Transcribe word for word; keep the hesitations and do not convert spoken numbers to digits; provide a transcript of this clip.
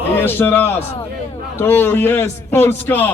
I jeszcze raz. Tu jest Polska!